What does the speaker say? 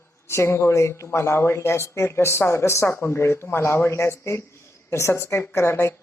शेंगोळे तुम्हाला आवडले असतील, रस्सा रस्सा कोंडोळे तुम्हाला आवडले असतील तर सबस्क्राईब करा, लाईक.